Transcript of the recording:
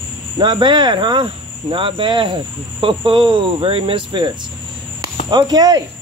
Not bad, huh? Not bad. Oh, very Misfitz. Okay.